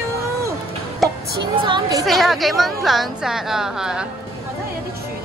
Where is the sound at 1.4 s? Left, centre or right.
Centre.